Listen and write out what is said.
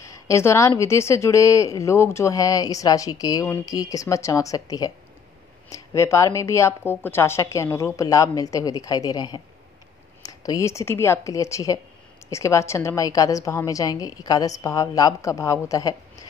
इस दौरान विदेश से जुड़े लोग जो हैं इस राशि के, उनकी किस्मत चमक सकती है। व्यापार में भी आपको कुछ आशा के अनुरूप लाभ मिलते हुए दिखाई दे रहे हैं, तो ये स्थिति भी आपके लिए अच्छी है। इसके बाद चंद्रमा एकादश भाव में जाएंगे। एकादश भाव लाभ का भाव होता है।